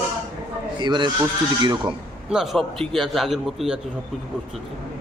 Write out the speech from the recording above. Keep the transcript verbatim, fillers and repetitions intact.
এবারের প্রস্তুতি কীরকম? না, সব ঠিকই আছে, আগের মতোই আছে সব কিছু প্রস্তুতি।